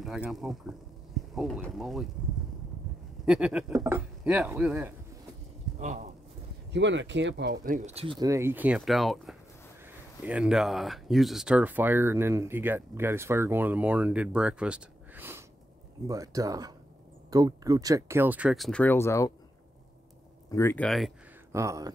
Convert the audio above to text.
Daggone poker. Holy moly. Yeah, look at that. He went on a camp out. I think it was Tuesday night. He camped out and used to start a fire, and then he got his fire going in the morning and did breakfast. But go check Cal's Treks and Trails out. Great guy.